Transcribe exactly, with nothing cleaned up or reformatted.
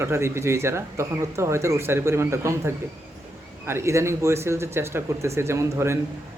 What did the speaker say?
Lottery বিজয়ী যারা, তখন হয়তো হয়তো রোস্টারের পরিমাণটা কম থাকবে। আর ইদানিং বোয়েসেল যে চেষ্টা করতেছে, যেমন ধরেন।